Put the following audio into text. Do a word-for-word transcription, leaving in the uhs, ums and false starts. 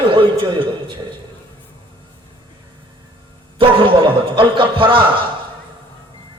হইচই হচ্ছে। তখন বলা হচ্ছে আল কাফারা।